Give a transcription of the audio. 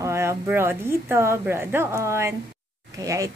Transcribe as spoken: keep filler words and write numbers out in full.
O, bro dito, bro doon. Kaya.